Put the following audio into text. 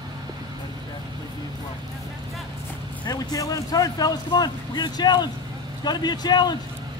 Gotta get back and play D as well. Hey, we can't let him turn, fellas. Come on. We got a challenge. It's got to be a challenge.